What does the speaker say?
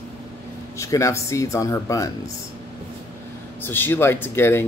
She couldn't have seeds on her buns. So she liked getting